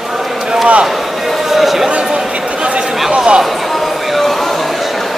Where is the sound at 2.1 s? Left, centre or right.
Right.